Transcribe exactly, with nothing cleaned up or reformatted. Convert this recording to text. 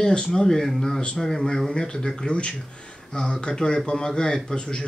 Основе, на основе моего метода ключ, который помогает по существу.